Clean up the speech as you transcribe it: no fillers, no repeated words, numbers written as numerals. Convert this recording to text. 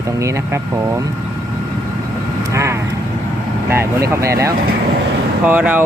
ตรงนี้นะครับผม ได้โบเล่คอมแอร์แล้ว พอเรา